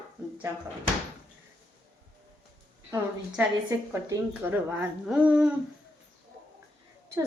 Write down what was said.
ઊંચા કરો. હવે વિચારીએ છે કટિંગ કરવાનું. જો.